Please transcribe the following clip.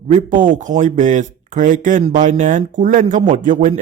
Ripple Coinbase Kraken Binance กูเล่นเขาหมดยกเว้น